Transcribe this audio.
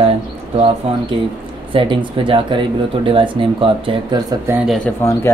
है तो आप फ़ोन की सेटिंग्स पे जाकर ही Bluetooth device name को आप चेक कर सकते हैं। जैसे फ़ोन के।